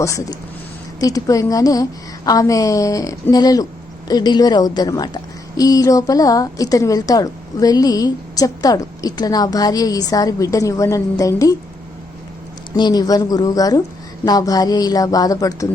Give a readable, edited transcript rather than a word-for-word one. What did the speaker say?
వస్తుంది. తిట్టిపోయంగానే ఆమె నెలలు డెలివరీ అవుద్ది అనమాట. ఈ లోపల ఇతను వెళ్తాడు. వెళ్ళి చెప్తాడు, ఇట్లా నా భార్య ఈసారి బిడ్డనివ్వనందండి, నేను ఇవ్వను గురువుగారు, నా భార్య ఇలా బాధపడుతుంది.